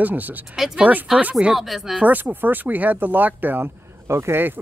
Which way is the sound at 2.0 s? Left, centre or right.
Right.